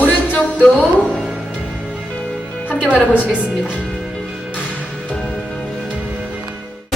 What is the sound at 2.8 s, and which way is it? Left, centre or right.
Speech, centre.